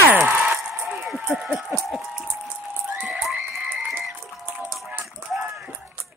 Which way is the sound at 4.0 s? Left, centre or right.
Centre.